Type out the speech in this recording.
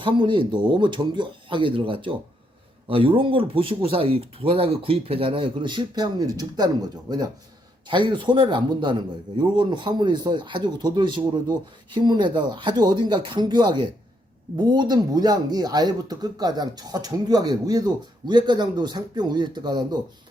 화문이 너무 정교하게 들어갔죠. 이런 걸 보시고서 이 도자기 구입하잖아요. 그런 실패 확률이 적다는 거죠. 왜냐? 자기는 손해를 안 본다는 거예요. 요건 화문에서 아주 도들식으로도 희문에다가 아주 어딘가 간교하게 모든 문양이 아예부터 끝까지 저 정교하게 위에도 위에 가장도 상병 위에 가장도.